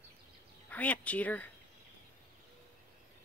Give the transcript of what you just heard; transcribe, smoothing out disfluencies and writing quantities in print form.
Hurry up, Jeter.